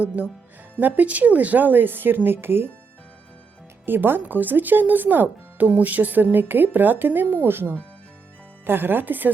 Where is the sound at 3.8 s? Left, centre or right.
Right.